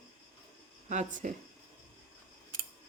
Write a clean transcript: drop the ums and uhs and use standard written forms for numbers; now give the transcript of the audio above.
আছে।